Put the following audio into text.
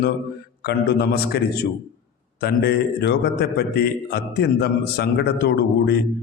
കണ്ടു നമസ്കരിച്ചു. തന്റെ രോഗത്തെപ്പറ്റി അത്യന്തം സങ്കടത്തോടുകൂടി.